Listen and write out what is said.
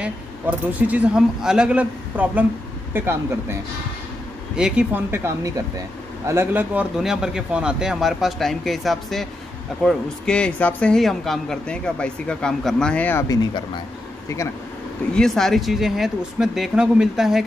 और दूसरी चीज़, हम अलग अलग प्रॉब्लम पे काम करते हैं, एक ही फ़ोन पे काम नहीं करते हैं, अलग अलग और दुनिया भर के फ़ोन आते हैं हमारे पास। टाइम के हिसाब से, उसके हिसाब से ही हम काम करते हैं कि अब आईसी का काम करना है या अभी नहीं करना है, ठीक है ना। तो ये सारी चीज़ें हैं, तो उसमें देखने को मिलता है।